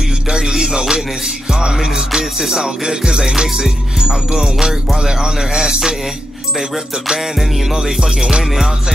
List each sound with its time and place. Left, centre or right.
0.3 s music: right
7.7 s music: right